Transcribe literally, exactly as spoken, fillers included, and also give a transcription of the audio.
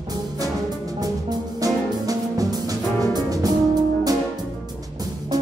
(no speech)